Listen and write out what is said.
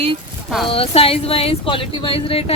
Size wise, quality wise rate.